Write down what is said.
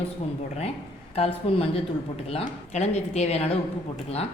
Spoon போடுறேன். 1/4 spoon மஞ்சள் தூள் போட்டுக்கலாம். கிழங்குக்கு தேவையான அளவு உப்பு போட்டுக்கலாம்.